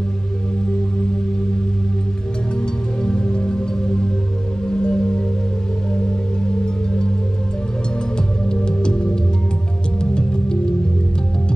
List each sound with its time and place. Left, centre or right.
2.6 s music: left
4.6 s music: left
8.6 s music: left